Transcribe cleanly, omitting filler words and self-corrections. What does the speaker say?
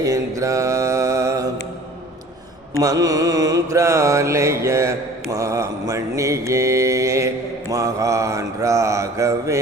மந்த்ராலய மாமணியே மகான்.